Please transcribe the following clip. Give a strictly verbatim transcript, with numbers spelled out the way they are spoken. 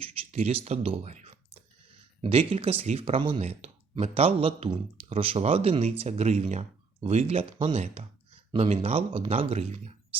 чотириста доларів. Декілька слів про монету. Метал латунь, грошова одиниця гривня, вигляд монета, номінал одна гривня.